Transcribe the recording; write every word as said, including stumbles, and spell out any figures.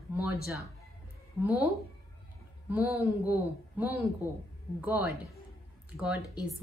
Moja. Mu, Mungu, Mungu, God. God is.